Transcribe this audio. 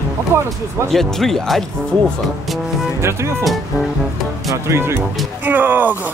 What bottle is this? What? Yeah, 3. I had 4, fam. There are 3 or 4? No, 3. Oh, God.